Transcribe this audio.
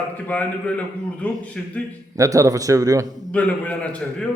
Gibi aynı böyle kurduk şimdi. Ne tarafı çeviriyorsun? Böyle bu yana çeviriyor.